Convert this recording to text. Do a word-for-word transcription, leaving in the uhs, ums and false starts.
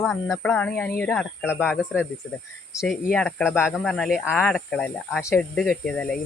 വന്നപ്പോഴാണ് ഞാൻ ഈ ഒരു അടുക്കള ഭാഗം ശ്രദ്ധിച്ചത്. പക്ഷേ ഈ അടുക്കള ഭാഗം പറഞ്ഞാൽ ആ അടുക്കളയല്ല, ആ ഷെഡ് കെട്ടിയതല്ല.